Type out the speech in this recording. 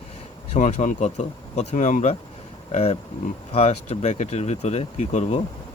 সমান সমান কত? প্রথমে আমরা ফার্স্ট ব্র্যাকেটের ভিতরে কি করব?